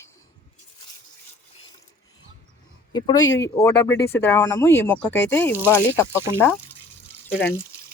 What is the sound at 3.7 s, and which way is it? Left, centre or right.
Speech, left.